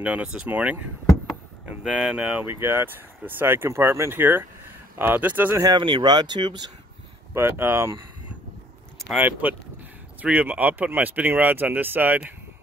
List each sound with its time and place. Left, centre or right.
0.0 s speech: right
5.6 s speech: right
7.3 s speech: right
9.2 s speech: right